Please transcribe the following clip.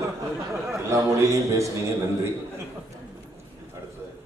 எல்லா மொழியிலையும் பேசுனீங்க, நன்றி. அடுத்த.